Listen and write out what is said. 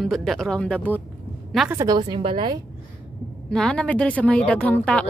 Roundabout. Naka sa gawas niyong balay? Naa na mi diri sa may daghang tao.